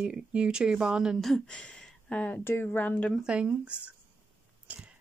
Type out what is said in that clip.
YouTube on and do random things.